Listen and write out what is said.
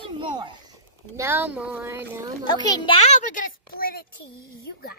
More. No more, no more. Okay, now we're gonna split it to you guys.